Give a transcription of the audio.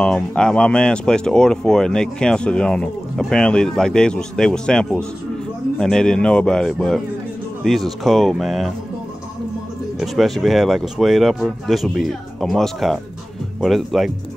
My man's placed the order for it and they canceled it on them. Apparently, like they were samples and they didn't know about it. But these is cold, man. Especially if it had like a suede upper, this would be a must cop. But it's like.